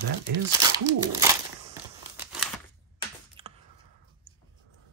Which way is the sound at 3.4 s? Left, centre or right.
Centre.